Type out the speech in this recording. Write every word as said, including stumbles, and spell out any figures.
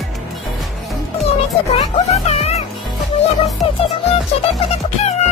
夜文姬果然无法挡，这部《夜光四》最终篇绝对不能不看啦！